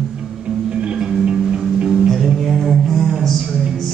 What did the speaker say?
And in your hands.